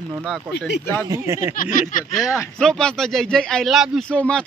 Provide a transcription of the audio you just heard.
Mnaona content zangu nikitetea. So Pastor JJ, I love you so much.